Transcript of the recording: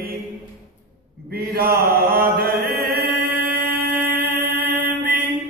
बिरादर भी।